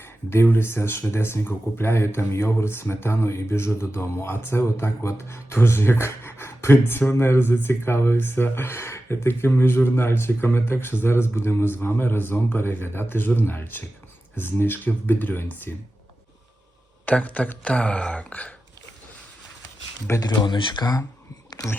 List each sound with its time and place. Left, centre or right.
0.0 s a sound: left
0.4 s speech: left
17.1 s speech: left
20.1 s speech: left